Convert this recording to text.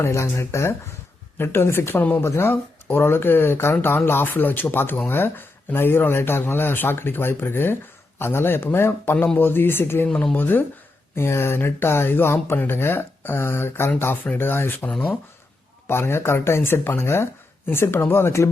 பண்ணிடலாம். நெட்டை வந்து ஃபிக்ஸ் பண்ணும்போது பார்த்தீங்கன்னா ஓரளவுக்கு கரண்ட் ஆனில் ஆஃபில் வச்சு பார்த்துக்கோங்க. ஏன்னா ஈரம் லைட்டாக இருக்கனால ஷாக் அடிக்க வாய்ப்பு இருக்குது. அதனால் எப்போவுமே பண்ணும்போது ஈஸி க்ளீன் பண்ணும்போது நீங்கள் நெட்டை இதுவும் ஆன் பண்ணிவிடுங்க. கரண்ட் ஆஃப் பண்ணிவிட்டு தான் யூஸ் பண்ணணும். பாருங்கள், கரெக்டாக இன்செர்ட் பண்ணுங்கள். இன்செர்ட் பண்ணும்போது அந்த கிளிப்.